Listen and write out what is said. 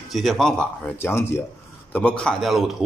接线方法，是讲解怎么看电路图。